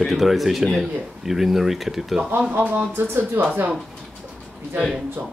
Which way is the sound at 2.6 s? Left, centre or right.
Right.